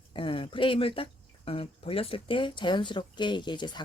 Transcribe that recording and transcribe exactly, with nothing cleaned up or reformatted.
어, 프레임을 딱 어, 벌렸을 때 자연스럽게 이게 이제.